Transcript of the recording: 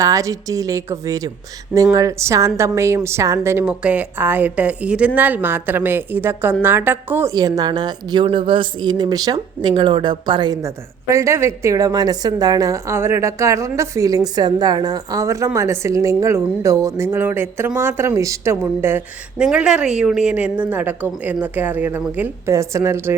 ക്ലാരിറ്റിയിലേക്ക് വരും. നിങ്ങൾ ശാന്തമ്മയും ശാന്തനുമൊക്കെ ആയിട്ട് ഇരുന്നാൽ മാത്രമേ ഇതൊക്കെ നടക്കൂ എന്നാണ് യൂണിവേഴ്സ് ഈ നിമിഷം നിങ്ങളോട് പറയുന്നത്. നിങ്ങളുടെ വ്യക്തിയുടെ മനസ്സെന്താണ്, അവരുടെ കറണ്ട് ഫീലിങ്സ് എന്താണ്, അവരുടെ മനസ്സിൽ നിങ്ങളുണ്ടോ, നിങ്ങളോട് എത്രമാത്രം ഇഷ്ടമുണ്ട്, നിങ്ങളുടെ റീയൂണിയൻ എന്ന് നടക്കും എന്നൊക്കെ അറിയണമെങ്കിൽ പേഴ്സണൽ.